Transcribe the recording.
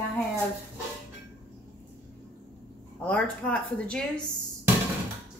I have a large pot for the juice.